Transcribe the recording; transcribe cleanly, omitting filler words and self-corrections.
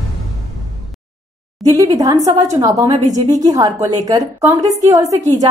दिल्ली विधानसभा चुनावों में बीजेपी की हार को लेकर कांग्रेस की ओर से की जा